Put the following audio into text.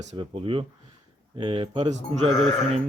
Sebep oluyor. Parazit mücadelesi önemli.